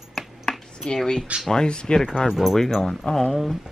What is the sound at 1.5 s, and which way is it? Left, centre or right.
Speech, left.